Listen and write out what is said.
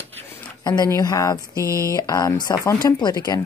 And then you have the cell phone template again.